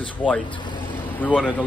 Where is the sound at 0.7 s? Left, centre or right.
Centre.